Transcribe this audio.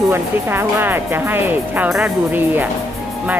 ชวนสิคะว่าจะให้ชาวราชบุรี มา